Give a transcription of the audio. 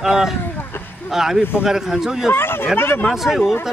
हामी पकाएर खान्छौँ। यो हेर्दा त मासै हो, तर।